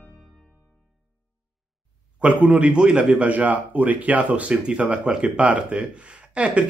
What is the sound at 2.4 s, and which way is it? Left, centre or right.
Speech, right.